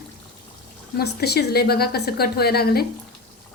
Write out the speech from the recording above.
मस्त शिजले बघा कसं कट व्हायला लागले.